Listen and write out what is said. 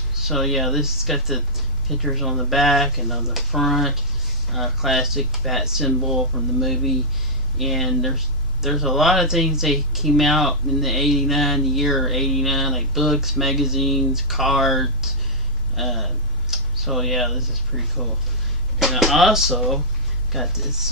So yeah, this has got the pictures on the back and on the front. Classic bat symbol from the movie. And there's a lot of things they came out in the 89, the year 89, like books, magazines, cards. So yeah, this is pretty cool. And I also got this.